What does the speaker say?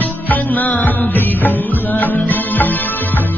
Tenang di bulan.